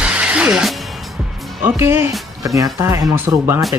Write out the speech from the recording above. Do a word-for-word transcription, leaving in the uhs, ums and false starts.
Gila. Oke, ternyata emang seru banget ya.